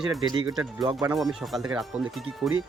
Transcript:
সেটা dedicated blog বানাবো আমি সকাল থেকে রাত পর্যন্ত কী কী করি।